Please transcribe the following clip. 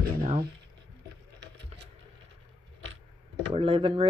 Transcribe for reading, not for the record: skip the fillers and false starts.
You know, we're living